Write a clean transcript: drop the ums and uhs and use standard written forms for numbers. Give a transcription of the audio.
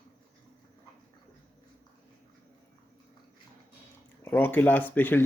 रॉकीला special.